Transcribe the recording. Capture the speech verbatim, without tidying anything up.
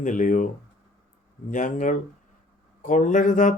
ില്ലയോ? ഞങ്ങൾ കൊള്ളരുതാ.